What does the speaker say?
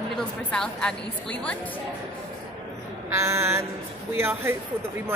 Middlesbrough South and East Cleveland. And we are hopeful that we might.